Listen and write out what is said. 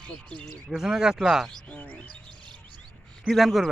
পেছনে গাছলা। কি ধান করবে?